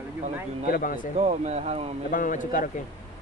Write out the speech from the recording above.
¿Qué le van a hacer? Todo me dejaron a mí. ¿Le van a machucar o qué?